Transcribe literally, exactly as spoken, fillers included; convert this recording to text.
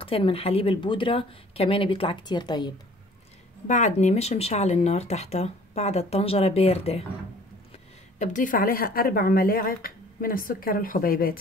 من حليب البودرة كمان بيطلع كتير طيب. بعدني مش مشعل النار تحتها، بعد الطنجرة باردة. بضيف عليها أربع ملاعق من السكر الحبيبات.